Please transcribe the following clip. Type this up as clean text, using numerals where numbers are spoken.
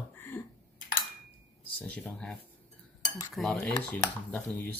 Since you don't have a lot of eggs, you can definitely use.